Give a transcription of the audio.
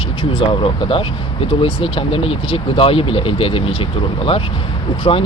200 avro kadar ve dolayısıyla kendilerine yetecek gıdayı bile elde edemeyecek durumdalar. Ukrayna